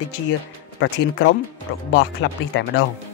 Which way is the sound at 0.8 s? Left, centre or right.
Left.